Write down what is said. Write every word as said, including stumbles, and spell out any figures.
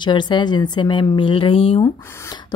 Teachers हैं जिनसे मैं मिल रही हूँ। तो।